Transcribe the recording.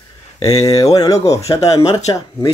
Bueno, loco, ya está en marcha. Me